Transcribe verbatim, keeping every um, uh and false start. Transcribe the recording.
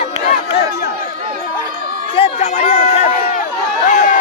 Save Jamaria, save.